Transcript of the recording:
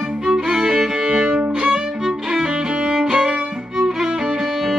(no speech)